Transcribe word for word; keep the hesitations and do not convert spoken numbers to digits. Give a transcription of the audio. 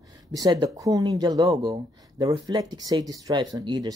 Beside the cool Ninja logo, the reflective safety stripes on either